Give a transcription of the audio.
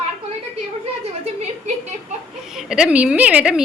এটা মিম্মি, এটা।